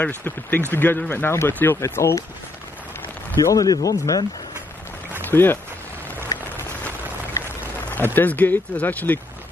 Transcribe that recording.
Very stupid things together right now, but yo, it's all, you only live once, man. So yeah. And this gate is actually